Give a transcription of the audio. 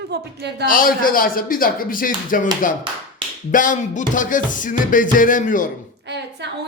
Popitleri daha güzel. Arkadaşlar, bir dakika, bir şey diyeceğim Özlem. Ben bu takas işini beceremiyorum. Evet, sen.